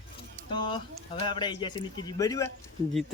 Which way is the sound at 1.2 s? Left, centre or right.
Centre.